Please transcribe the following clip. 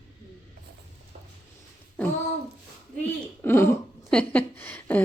O B.